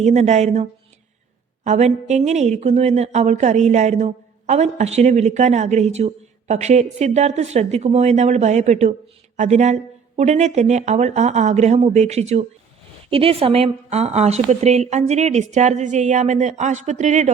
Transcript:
ചെയ്യുന്നുണ്ടായിരുന്നു. അവൻ എങ്ങനെ ഇരിക്കുന്നുവെന്ന് അവൾക്കറിയില്ലായിരുന്നു. അവൻ അശ്വിനെ വിളിക്കാൻ ആഗ്രഹിച്ചു. പക്ഷേ സിദ്ധാർത്ഥ് ശ്രദ്ധിക്കുമോ എന്നവൾ ഭയപ്പെട്ടു. അതിനാൽ ഉടനെ തന്നെ അവൾ ആ ആഗ്രഹം ഉപേക്ഷിച്ചു. ഇതേ സമയം ആ ആശുപത്രിയിൽ അഞ്ജലിയെ ഡിസ്ചാർജ് ചെയ്യാമെന്ന് ആശുപത്രിയിലെ